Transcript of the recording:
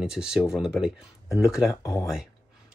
Into silver on the belly. And look at that eye.